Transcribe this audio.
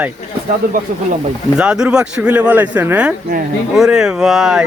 জাদুর বাক্স খুললাম ভাই। জাদুর বাক্স খুলে ফেলাইছেন, হ্যাঁ? ওরে ভাই।